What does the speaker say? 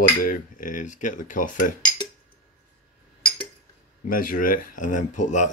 All I do is get the coffee, measure it, and then put that